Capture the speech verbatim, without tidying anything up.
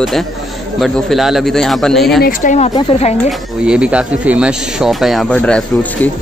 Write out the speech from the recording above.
होते हैं, बट वो फ़िलहाल अभी तो यहाँ पर नहीं है। नेक्स्ट टाइम आते हैं फिर खाएंगे। तो ये भी काफ़ी फेमस शॉप है यहाँ पर ड्राई फ्रूट्स की।